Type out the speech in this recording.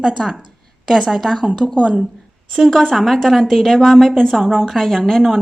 ประจักษ์แก่สายตาของทุกคน ซึ่งก็สามารถการันตีได้ว่าไม่เป็นสองรองใครอย่างแน่นอน